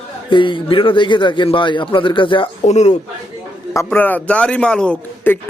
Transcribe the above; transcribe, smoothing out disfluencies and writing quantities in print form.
এই ভিডিওটা দেখে থাকেন ভাই, আপনাদের কাছে অনুরোধ, আপনারা যারই মাল হোক একটু।